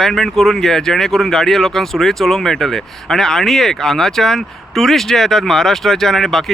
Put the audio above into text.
Alignment करून घे, जेणे करून गाडये लोकांक सुरळीत चलोवंक मेळटले. आनी एक हांगाच्यान ट्युरिस्ट जे येतात महाराष्ट्राच्यान आनी बाकी.